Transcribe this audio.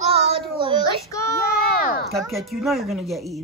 Let's go. Yeah. Cupcake, you know you're gonna get eaten.